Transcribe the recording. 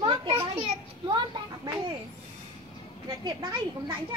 មកទៀតមក អត់ទេអ្នកគៀបដៃកុំដាក់។